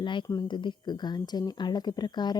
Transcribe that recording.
ಲಾಯ್ಕ್ month ದೆಕ್ಕುಗ. ಅಂಚನೆ ಅಳತೆ ಪ್ರಕಾರ.